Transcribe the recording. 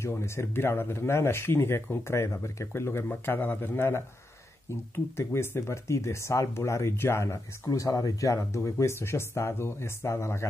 Servirà una Ternana cinica e concreta, perché quello che è mancata alla Ternana in tutte queste partite, salvo la Reggiana, esclusa la Reggiana dove questo c'è stato, è stata la